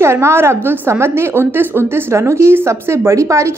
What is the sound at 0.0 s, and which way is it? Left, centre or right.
A woman's voice, right.